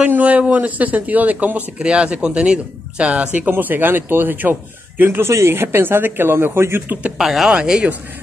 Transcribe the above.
Soy nuevo en este sentido de cómo se crea ese contenido. O sea, así como se gana y todo ese show. Yo incluso llegué a pensar de que a lo mejor YouTube te pagaba a ellos.